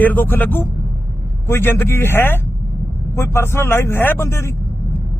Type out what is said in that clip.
فیر دکھ لگو؟ کوئی زندگی ہے، کوئی پرسنل لائف ہے بندے دی؟